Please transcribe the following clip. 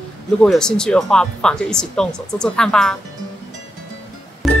如果有兴趣的话，不妨就一起动手做做看吧。